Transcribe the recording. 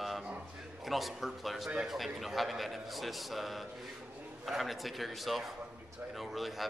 It can also hurt players, but I think, having that emphasis on having to take care of yourself, really having.